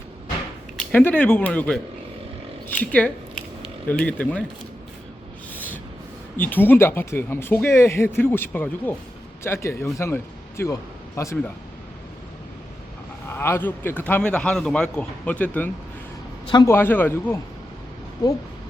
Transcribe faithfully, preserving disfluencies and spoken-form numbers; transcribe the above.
핸드레일 부분을 이렇게 쉽게 열리기 때문에 이 두 군데 아파트 한번 소개해 드리고 싶어 가지고 짧게 영상을 찍어 봤습니다. 아주 깨끗합니다. 하늘도 맑고. 어쨌든 참고하셔 가지고 꼭.